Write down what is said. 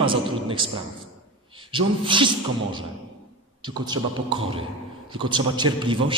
Ma za trudnych spraw. Że On wszystko może, tylko trzeba pokory, tylko trzeba cierpliwości.